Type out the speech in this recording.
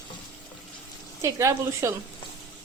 Tekrar buluşalım.